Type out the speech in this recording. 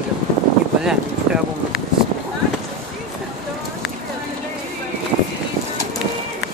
Io ballo, mi frega come.